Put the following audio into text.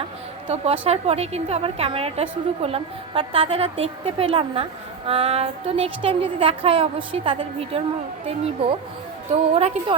তো বসার পরে কিন্তু আবার ক্যামেরাটা শুরু করলাম, বাট তাদের আর দেখতে পেলাম না। তো নেক্সট টাইম যদি দেখায় অবশ্যই তাদের ভিডিওর মধ্যে নিব। তো ওরা কিন্তু।